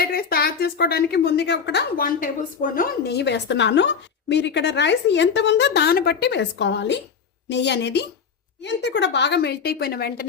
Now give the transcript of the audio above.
Rice తయారు చేసుకోవడానికి ముందుగా ఇక్కడ 1 టేబుల్ స్పూన్ నెయ్యి వేస్తున్నాను. మీరు ఇక్కడ రైస్ ఎంత ఉందో దాన్ని బట్టి వేసుకోవాలి నెయ్యి అనేది. ఎంత కూడా బాగా మెల్ట్ అయిపోయిన వెంటనే.